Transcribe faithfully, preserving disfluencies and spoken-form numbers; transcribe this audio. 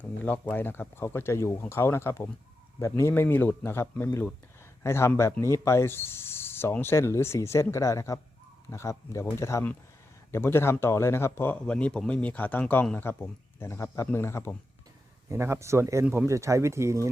ตรงนี้ล็อกไว้นะครับเขาก็จะอยู่ของเขานะครับผมแบบนี้ไม่มีหลุดนะครับ ไม่มีหลุด ให้ทำแบบนี้ไป สอง เส้นหรือ สี่ เส้นก็ได้นะครับนะครับ เดี๋ยวผมจะทำ เดี๋ยวผมจะทำต่อเลยนะครับ เพราะวันนี้ผมไม่มีขาตั้งกล้องนะครับ ผมเดี๋ยวนะครับแป๊บนึงนะครับผม นี่นะครับ ส่วนเอ็นผมจะใช้วิธีนี้